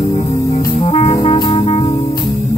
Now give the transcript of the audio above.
(no speech)